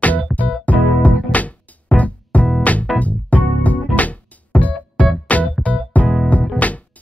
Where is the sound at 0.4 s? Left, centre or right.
Left.